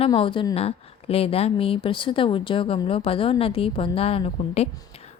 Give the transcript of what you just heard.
అవుతున్న లేదా మీ ప్రస్తుత ఉద్యోగంలో పదోన్నతి పొందాలనుకుంటే.